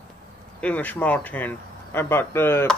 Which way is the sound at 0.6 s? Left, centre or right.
Centre.